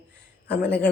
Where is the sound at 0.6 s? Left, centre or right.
Centre.